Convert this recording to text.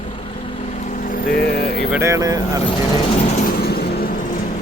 ഇത് ഇവിടെയാണ് അർജുന്.